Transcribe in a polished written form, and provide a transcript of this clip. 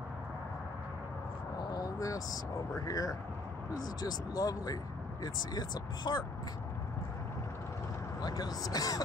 All this over here. This is just lovely. It's a park. Like I